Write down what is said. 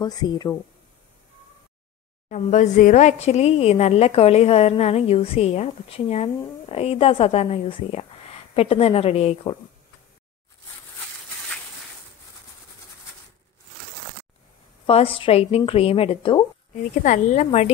0. Number 0 actually നല്ല കേളി ഹെയറിനാണ് use ചെയ്യുക, പക്ഷെ ഞാൻ ഇതാ സാധാരണ യൂസ് ചെയ്യുക, പെട്ടെന്ന് തന്നെ റെഡി ആയിക്കോളും. First straightening cream എടുത്തു. എനിക്ക് നല്ല മടി.